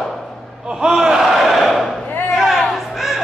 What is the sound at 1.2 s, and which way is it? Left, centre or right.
Crowd, centre.